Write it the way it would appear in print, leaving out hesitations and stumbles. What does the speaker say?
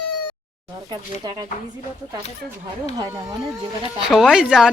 সরকার যে টাকা দিয়েছিল তো তাতে তো ঘরও হয় না, মানে যে টাকা সবাই জানে।